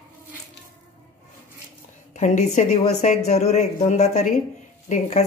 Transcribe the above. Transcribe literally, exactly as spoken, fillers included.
थंडीचे दिवस आहेत, जरूर एक दोनदा तरी डिंका.